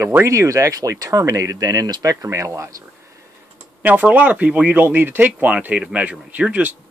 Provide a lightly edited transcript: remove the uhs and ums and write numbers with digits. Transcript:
The radio is actually terminated then in the spectrum analyzer. Now, for a lot of people, you don't need to take quantitative measurements. You're just